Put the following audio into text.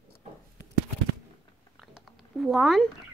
One.